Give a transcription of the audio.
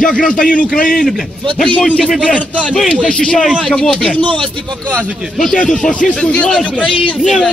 Я гражданин Украины, блядь. Так будьте вы, блядь, вы защищаете кого, блядь? И в новости показывайте. Вот эту фашистскую власть, блядь. Мне.